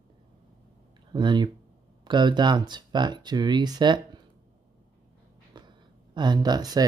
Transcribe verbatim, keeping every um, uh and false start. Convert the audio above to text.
And then you go down to factory reset, and that's it.